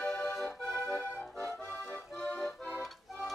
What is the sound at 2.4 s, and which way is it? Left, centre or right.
Accordion, left.